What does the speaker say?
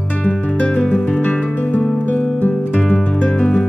(no speech)